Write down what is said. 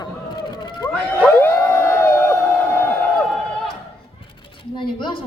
장난이고요.